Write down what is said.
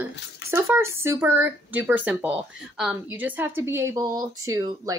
So far, super duper simple. You just have to be able to